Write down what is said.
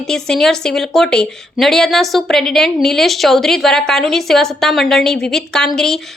Senior civil કોર્ટે નડિયાદના superintendent Nilesh Chaudhary દ્વારા કાનૂની સેવા સત્તા મંડળની વિવિધ કામગીરી.